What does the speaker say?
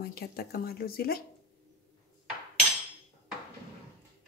ማንኪያ እጠቀማለሁ እዚህ ላይ።